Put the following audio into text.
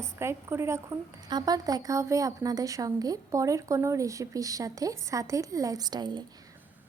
Subscribe করে রাখুন। আবার দেখা হবে আপনাদের সঙ্গে পরের কোনো রেসিপির সাথে সাথীর লাইফস্টাইলে।